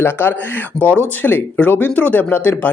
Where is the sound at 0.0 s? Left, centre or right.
Left.